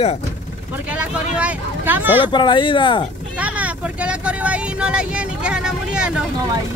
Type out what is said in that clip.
¿Por qué la Cori va ahí? Cama. Solo para la ida. Cama, ¿por qué la Cori va ahí y no la Jenny que se anda muriendo? No va ahí.